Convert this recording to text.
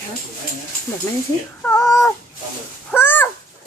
บอกแม่สิ